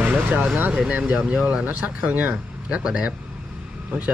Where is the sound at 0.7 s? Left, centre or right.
Right.